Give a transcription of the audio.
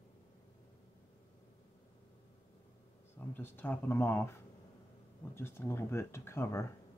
So I'm just topping them off with just a little bit to cover.